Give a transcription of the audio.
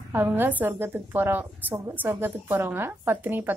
அவங்க சொர்க்கத்துக்கு போகிறவங்க. பத்தினி.